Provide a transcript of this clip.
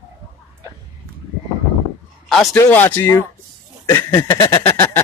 I still watching you.